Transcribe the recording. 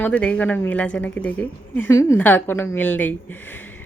মধ্যে দেখি কোনো মিল আছে নাকি, দেখি। না, কোনো মিল নেই।